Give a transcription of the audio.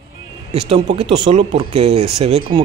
Está un poquito solo porque se ve como